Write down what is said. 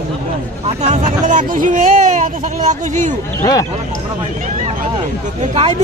आता हा सगळं दाखवशील, आता सगळं दाखवशील. काय?